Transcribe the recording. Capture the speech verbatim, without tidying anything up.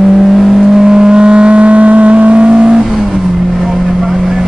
(no speech)